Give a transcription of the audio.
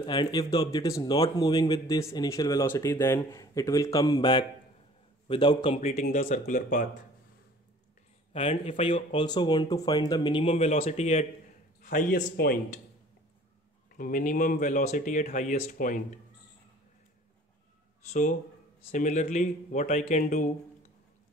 And if the object is not moving with this initial velocity, then it will come back without completing the circular path. And if I also want to find the minimum velocity at highest point, minimum velocity at highest point. So similarly, what I can do,